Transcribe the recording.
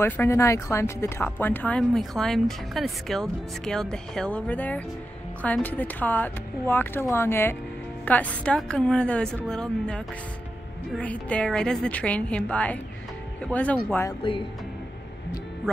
Boyfriend and I climbed to the top one time. We climbed, kind of scaled the hill over there, climbed to the top, walked along it, got stuck on one of those little nooks right there, right as the train came by. It was a wildly